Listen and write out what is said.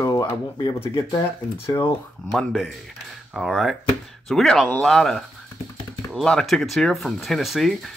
So I won't be able to get that until Monday. All right. So we got a lot of tickets here from Tennessee.